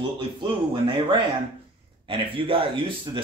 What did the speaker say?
Absolutely flew when they ran. And if you got used to the